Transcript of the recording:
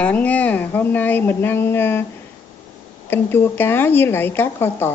Bạn nha, hôm nay mình ăn canh chua cá với lại cá kho tỏi.